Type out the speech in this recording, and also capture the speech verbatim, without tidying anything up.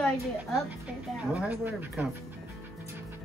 Do I do it up or down? Well, have whatever's comfortable.